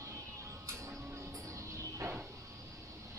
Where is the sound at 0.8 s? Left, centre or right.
Right.